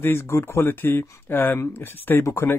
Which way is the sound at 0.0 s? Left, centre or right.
Left.